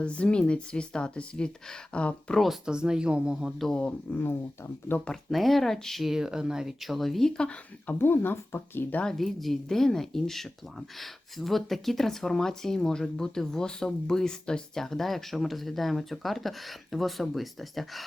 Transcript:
Змінить свій статус від просто знайомого до, ну, там, до партнера чи навіть чоловіка, або навпаки, да, відійде на інший план. От такі трансформації можуть бути в особистостях, да, якщо ми розглядаємо цю карту в особистостях.